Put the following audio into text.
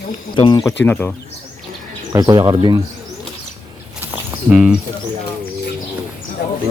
Itong kotse na to, kay Kuya Carding.